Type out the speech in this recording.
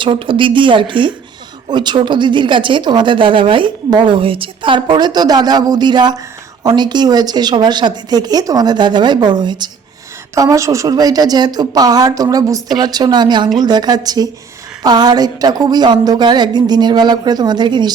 ছোট দিদি আর কি, ওই ছোট দিদির কাছে তোমাদের দাদাভাই বড় হয়েছে। তারপরে তো দাদা বৌদিরা অনেকেই হয়েছে, সবার সাথে থেকে তোমাদের দাদাভাই বড় হয়েছে। তো আমার শ্বশুরবাড়িটা যেহেতু পাহাড়, তোমরা বুঝতে পারছো না আমি আঙ্গুল দেখাচ্ছি, পাহাড়টা খুবই অন্ধকার। একদিন দিনের বেলা করে তোমাদেরকে।